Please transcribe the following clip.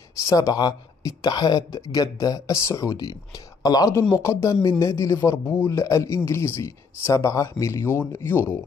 7 اتحاد جدة السعودي. العرض المقدم من نادي ليفربول الإنجليزي 7 مليون يورو.